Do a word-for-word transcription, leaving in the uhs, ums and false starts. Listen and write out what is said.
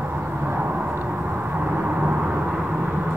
(no speech)